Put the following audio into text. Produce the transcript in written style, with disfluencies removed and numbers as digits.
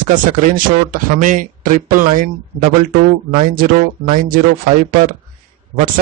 इसका स्क्रीनशॉट हमें 9992290905 पर व्हाट्सएप।